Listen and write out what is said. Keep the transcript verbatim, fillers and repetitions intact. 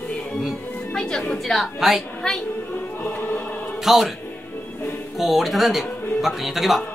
うん。はい、じゃあこちら。はい。はい。タオル。こう折りたたんでバッグに入れとけば。